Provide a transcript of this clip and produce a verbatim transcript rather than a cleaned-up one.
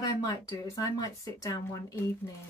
What I might do is I might sit down one evening.